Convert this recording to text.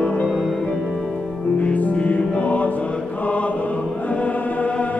Misty watercolor.